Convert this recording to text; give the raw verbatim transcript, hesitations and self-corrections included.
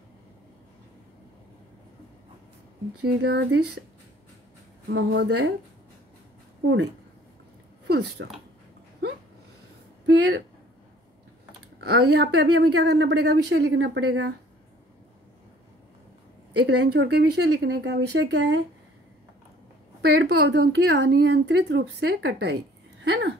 जिलाधीश महोदय Pune, full stop. फिर यहाँ पे अभी हमें क्या करना पड़ेगा, विषय लिखना पड़ेगा। एक लाइन छोड़ के विषय लिखने का। विषय क्या है, पेड़ पौधों की अनियंत्रित रूप से कटाई, है ना।